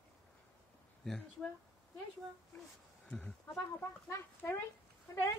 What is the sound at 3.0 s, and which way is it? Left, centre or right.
Speech, centre.